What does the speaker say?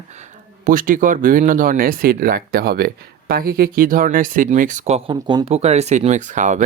পুষ্টিকর বিভিন্ন ধরনের সিড রাখতে হবে। পাখিকে কী ধরনের সিড মিক্স, কখন কোন প্রকারের সিড মিক্স খাওয়াবে।